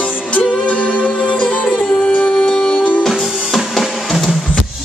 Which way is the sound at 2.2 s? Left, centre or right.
Left.